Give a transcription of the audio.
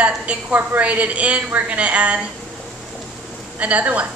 That incorporated in, we're going to add another one.